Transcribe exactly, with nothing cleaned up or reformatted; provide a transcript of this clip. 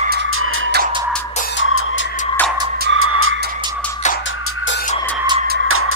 (no speech)